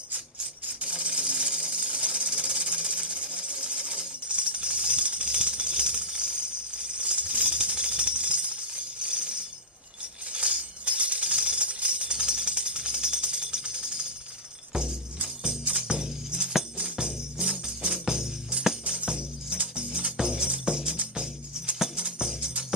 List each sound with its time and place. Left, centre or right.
0.7 s a sound: right
2.0 s jackhammer: right
4.3 s tambourine: right
14.7 s music: right
19.0 s music: right